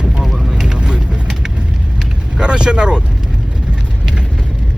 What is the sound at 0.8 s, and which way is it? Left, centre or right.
Vehicle, right.